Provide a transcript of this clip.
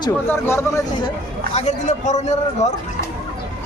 মজার ঘর বানাই দিছে, আগের দিনে ফরেনারের ঘর।